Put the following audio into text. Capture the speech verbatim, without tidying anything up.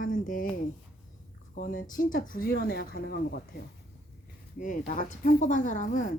하는데 그거는 진짜 부지런해야 가능한 것 같아요. 예, 나같이 평범한 사람은.